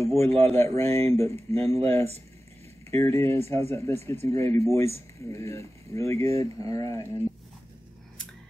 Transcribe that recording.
Avoid a lot of that rain, but nonetheless, here it is. How's that biscuits and gravy, boys? Really good. Really good. All right. And